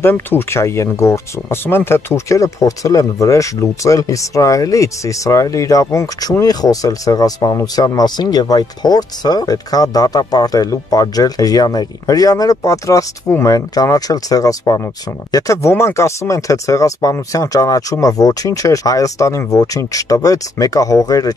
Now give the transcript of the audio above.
Դեմ Թուրքիայի են գործում։ Ասում են, թե թուրքերը փորձել են վրեժ լուծել Իսրայելից, Իսրայելը իրավունք չունի խոսել ցեղասպանության մասին եւ այդ փորձը պետք է դատապարտել ու պատժել հրեաներին։ Հրեաները պատրաստվում են ճանաչել ցեղասպանությունը։ Եթե ոմանք ասում են, թե ցեղասպանության ճանաչումը ոչինչ էր, Հայաստանին ոչինչ չտվեց, մեկը հողերը